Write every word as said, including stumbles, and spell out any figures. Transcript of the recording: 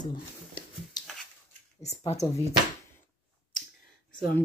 So it's part of it. So I'm.